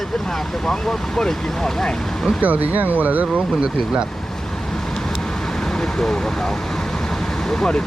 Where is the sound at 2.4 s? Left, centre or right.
Right.